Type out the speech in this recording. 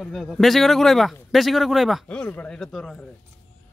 বেশি করে ঘুরাইবা, বেশি করে ঘুরাইবা। এটা তোর।